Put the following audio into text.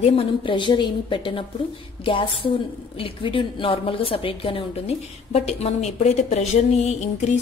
అదే మనం ప్రెషర్ ఏమి పెట్టినప్పుడు గ్యాస్ లిక్విడ్ నార్మల్గా సపరేట్గానే ఉంటుంది. బట్ మనం ఎప్పుడైతే ప్రెషర్ని ఇంక్రీజ్